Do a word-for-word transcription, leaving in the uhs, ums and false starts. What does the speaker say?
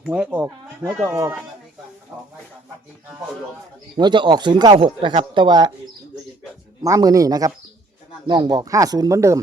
หวยออกหวยจะออก หวยจะออกศูนย์เก้าหกนะครับ แต่ว่า มามือนี้นะครับ น้องบอกห้าศูนย์เหมือนเดิม